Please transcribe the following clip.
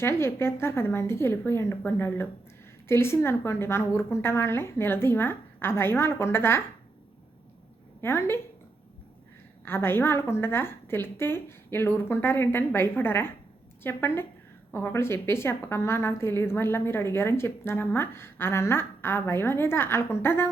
విషయాలు చెప్పేస్తారు 10 మందికి వెళ్ళిపోయండి కొన్ని వాళ్ళు. తెలిసిందనుకోండి మనం ఊరుకుంటాం, వాళ్ళని నిలదీమా? ఆ భయం వాళ్ళకు ఉండదా? ఏమండి, ఆ భయం వాళ్ళకు ఉండదా? తెలిస్తే వీళ్ళు ఊరుకుంటారేంటని భయపడరా చెప్పండి? ఒక్కొక్కరు చెప్పేసి చెప్పకమ్మా నాకు తెలియదు మళ్ళీ మీరు అడిగారని చెప్తున్నానమ్మా అని అన్న ఆ భయం అనేది వాళ్ళకు ఉంటుందా?